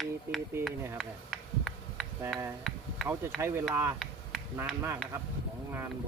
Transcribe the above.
ตีตีเนี่ยครับเนี่ย แต่เขาจะใช้เวลานานมากนะครับของงาน